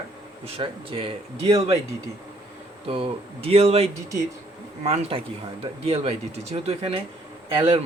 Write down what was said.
বিষয় যে DL by DT. তো ডিএল বাই ডিটির মানটা কি হয়? DL by DT যেহেতু এখানে এল এর।